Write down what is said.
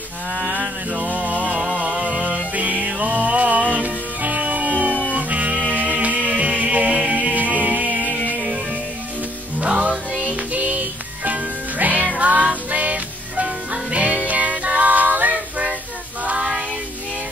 And it all belongs to me. Rosy cheeks, red hot lips, $1 million worth of flying hips.